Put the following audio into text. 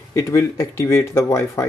It will activate the Wi-Fi.